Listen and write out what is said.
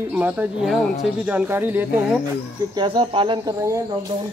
माता जी हैं, उनसे भी जानकारी लेते हैं कि कैसा पालन कर रही हैं लॉकडाउन।